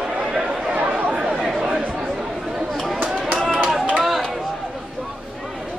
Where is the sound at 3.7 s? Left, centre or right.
Centre.